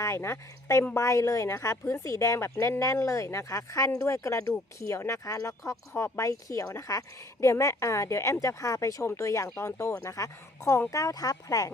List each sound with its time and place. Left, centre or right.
0.0 s a woman's voice: left
10.9 s speech: left